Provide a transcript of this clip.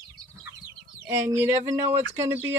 And you never know what's going to be